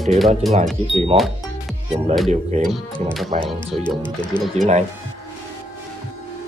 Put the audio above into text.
Triệu đó chính là chiếc remote dùng để điều khiển khi mà các bạn sử dụng trên chiếc máy chiếu này.